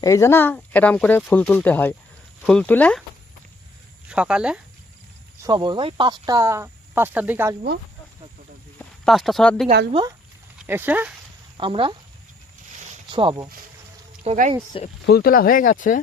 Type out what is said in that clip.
এই যে না এরম করে ফুল তুলতে হয়। ফুল তুলে সকালে শোবো, ওই 5টার দিকে আসবো, 5টা 6টার দিকে আসবো, এসে আমরা শোয়াবো। তো গাইস ফুল তোলা হয়ে গেছে।